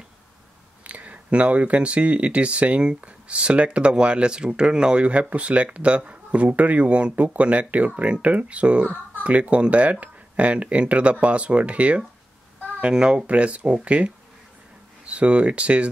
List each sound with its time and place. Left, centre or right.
0.8 s speech: right